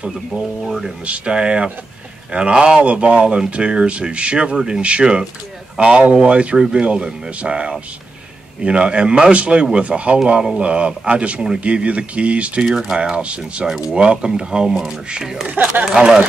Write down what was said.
Of the board and the staff and all the volunteers who shivered and shook all the way through building this house, you know, and mostly with a whole lot of love. I just want to give you the keys to your house and say, welcome to home ownership. I love